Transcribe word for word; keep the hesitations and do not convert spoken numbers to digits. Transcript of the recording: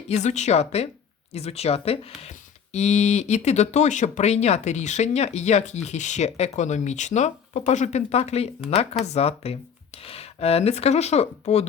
Ізучати, ізучати і йти до того, щоб прийняти рішення, як їх іще економічно, по пажу Пентаклей, наказати. Е, Не скажу, що по